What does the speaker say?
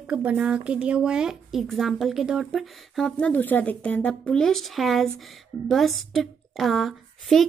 बना के दिया हुआ है एग्जाम्पल के तौर पर। हम अपना दूसरा देखते हैं। The police has bust a fake।